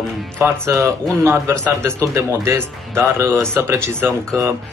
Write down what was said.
În față un adversar destul de modest, dar să precizăm că